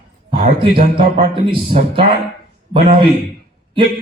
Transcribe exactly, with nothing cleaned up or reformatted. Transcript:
ભારતીય જનતા પાર્ટીની સરકાર બનાવી. એક.